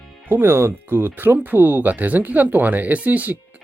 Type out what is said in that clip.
보면 그 트럼프가 대선 기간 동안에 SEC